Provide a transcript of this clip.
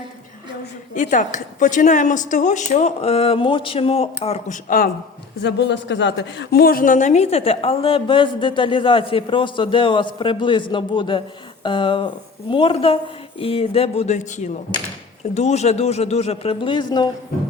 І так, починаємо з того, що мочимо аркуш. А, забула сказати, можна намітити, але без деталізації, просто де у вас приблизно буде морда і де буде тіло. Дуже-дуже-дуже приблизно.